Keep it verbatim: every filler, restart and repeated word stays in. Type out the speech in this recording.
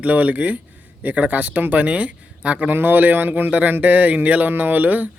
ఇంట్లో వాళ్ళకి ఇక్కడ కష్టం పని. అక్కడ ఉన్న వాళ్ళు ఏమనుకుంటారంటే, ఇండియాలో ఉన్న వాళ్ళు.